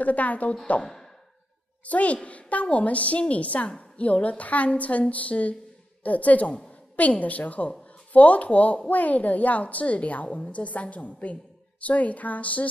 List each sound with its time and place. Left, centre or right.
0.0 s a woman's voice: left
1.9 s a woman's voice: left